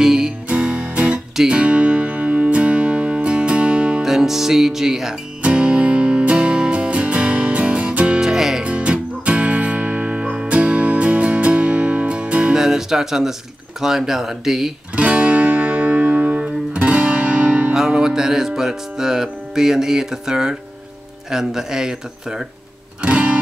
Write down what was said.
E, D, then C, G, F to A. And then it starts on this climb down on D. I don't know what that is, but it's the B and the E at the third and the A at the third.